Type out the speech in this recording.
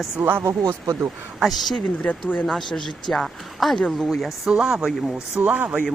Слава Господу! А ще Він врятує наше життя. Алілуя! Слава йому! Слава йому!